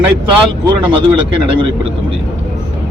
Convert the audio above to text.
நினைத்தால் பூரண மதுவிலக்கை நடைமுறைப்படுத்த முடியும்.